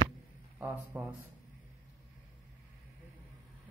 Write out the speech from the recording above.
आसपास।